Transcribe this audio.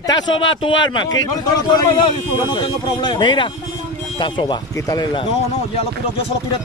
Está sobá tu arma. Yo no tengo problema. Mira, está sobá, quítale la. No, ya lo tiró, yo se lo tiré.